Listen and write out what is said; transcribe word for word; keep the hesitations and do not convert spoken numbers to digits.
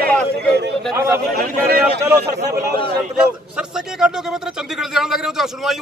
चलो सरसा बुलाओ। सरसा के काटो के मतलब चंडीगढ़ जाने लग रहे हो, सुनवाई।